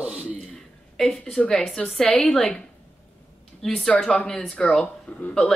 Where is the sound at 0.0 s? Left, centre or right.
Right.